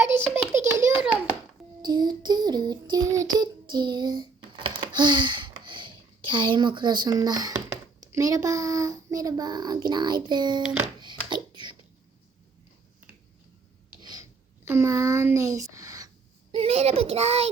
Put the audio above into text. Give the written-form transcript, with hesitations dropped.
Kardeşim bekle, geliyorum. Du, du, du, du, du, du. Ah, geldim okula sonunda. Merhaba, merhaba, günaydın. Ay düştüm. Aman neyse. Merhaba, günaydın.